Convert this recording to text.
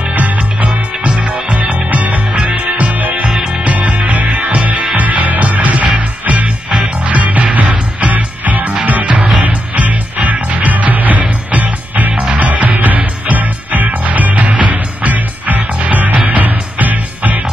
(no speech)